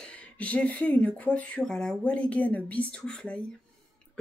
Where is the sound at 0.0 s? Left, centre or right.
Left.